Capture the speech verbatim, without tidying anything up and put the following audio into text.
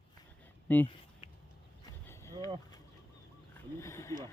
นี่